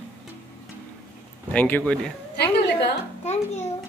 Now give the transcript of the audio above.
Thank you কৈ দিয়া। Thank you বুলি কোৱা। Thank you.